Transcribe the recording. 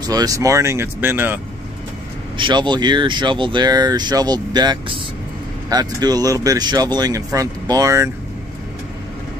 So this morning it's been a shovel here, shovel there, shovel decks. Had to do a little bit of shoveling in front of the barn.